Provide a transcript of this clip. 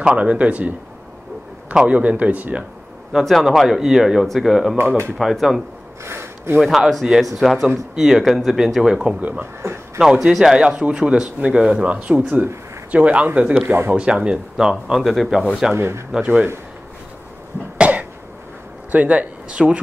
靠哪边对齐？靠右边对齐啊。那这样的话有 year 有这个 amount of deposit，这样，因为它21S，所以它这 year 跟这边就会有空格嘛。那我接下来要输出的那个什么数字，就会 under 这个表头下面啊，under 这个表头下面，那就会，所以你在输出。